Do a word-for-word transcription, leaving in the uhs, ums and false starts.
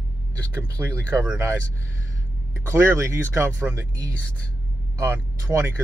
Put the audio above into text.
Just completely covered in ice. Clearly, he's come from the east on twenty, 'cause